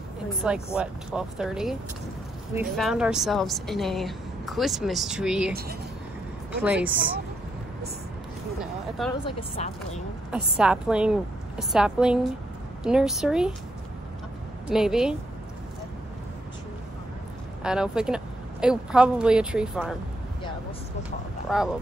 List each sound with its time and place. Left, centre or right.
0.4 s a woman's voice: centre
5.5 s speech: right
6.6 s a woman's voice: centre
9.0 s a woman's voice: centre
9.6 s speech: centre
10.3 s a woman's voice: centre
14.7 s a woman's voice: centre
17.6 s a woman's voice: centre
21.5 s a woman's voice: centre